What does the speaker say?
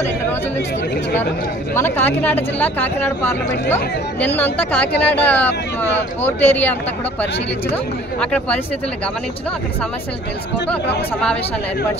2 రోజుల నుంచి తిరుగుతున్నారు. మన కాకినాడ జిల్లా కాకినాడ పార్లమెంట్లో నిన్నంతా కాకినాడ పోర్ట్ ఏరియా అంతా కూడా పరిశీలించడం, అక్కడ పరిస్థితులు గమనించడం, అక్కడ సమస్యలు తెలుసుకోవడం, అక్కడ ఒక సమావేశాన్ని ఏర్పాటు.